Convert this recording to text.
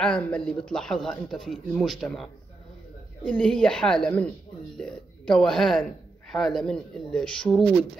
العامة اللي بتلاحظها أنت في المجتمع، اللي هي حالة من التوهان، حالة من الشرود.